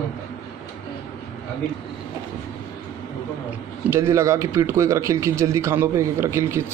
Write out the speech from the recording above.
जल्दी लगा के पीठ को एक रखील खींच, जल्दी खांधों पे एक रखील खींच।